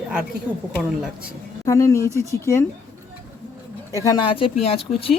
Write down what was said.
আর কী কী উপকরণ লাগছে। এখানে নিয়েছি চিকেন, এখানে আছে পেঁয়াজ কুচি।